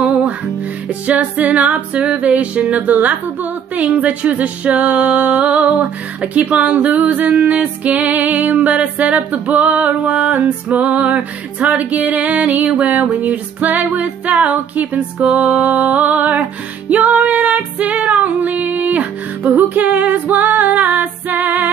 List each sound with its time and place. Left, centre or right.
1.0 s music: right